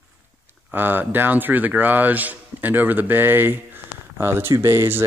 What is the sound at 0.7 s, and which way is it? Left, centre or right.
Speech, right.